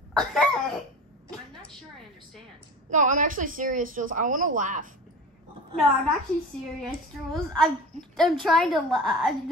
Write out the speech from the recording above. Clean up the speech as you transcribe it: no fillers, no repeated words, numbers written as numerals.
I'm not sure I understand. No, I'm actually serious, Jules. I want to laugh. No, I'm actually serious, Jules. I'm trying to laugh.